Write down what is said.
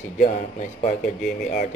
Si John na Sparkle Jamie Art.